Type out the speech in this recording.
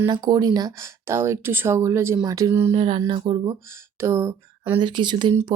রান্না করি না, তাও একটু শখ হলো যে মাটির উনুনে রান্না করব। তো আমাদের কিছুদিন।